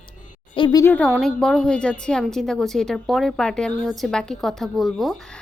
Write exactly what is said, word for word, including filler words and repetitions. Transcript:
এই ভিডিওটা অনেক বড় হয়ে যাচ্ছে, আমি চিন্তা করছি এটার পরের পার্টে আমি হচ্ছে বাকি কথা বলবো।